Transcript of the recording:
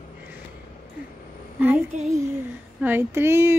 Ai, trio. Oi, trio.